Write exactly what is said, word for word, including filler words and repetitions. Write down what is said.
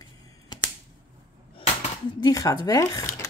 Die gaat weg.